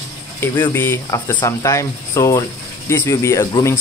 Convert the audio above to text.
It will be after some time. So this will be a grooming